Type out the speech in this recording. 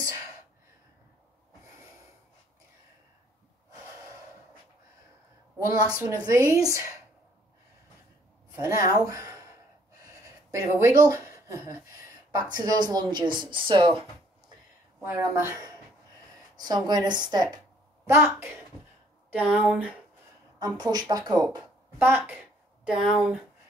One last one of these for now. Bit of a wiggle. Back to those lunges. So where am I? So I'm going to step back, down and push back up. Back, down.